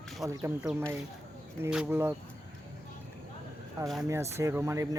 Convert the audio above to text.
Welcome to my new blog. আর আমি আছি Roman ইবনে।